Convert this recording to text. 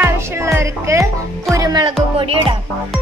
ആവശ്യമുള്ളവർക്ക് കുരുമുളക് പൊടി ഇടാം.